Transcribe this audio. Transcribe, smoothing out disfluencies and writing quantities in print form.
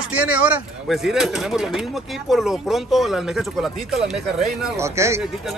Tiene ahora? Pues sí, tenemos lo mismo aquí por lo pronto, la almeja chocolatita, la almeja reina. Ok. Aquí tenemos.